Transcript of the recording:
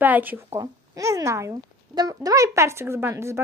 Печивко. Не знаю. Давай персик з